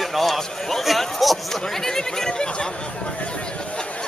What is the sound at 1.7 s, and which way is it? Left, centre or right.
Chatter, centre.